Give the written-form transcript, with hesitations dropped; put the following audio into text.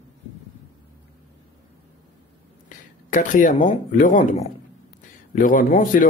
Quatrièmement, le rendement. Le rendement, c'est le